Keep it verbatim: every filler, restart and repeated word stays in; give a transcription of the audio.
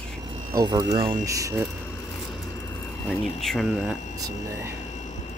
Overgrown shit. I need to trim that someday.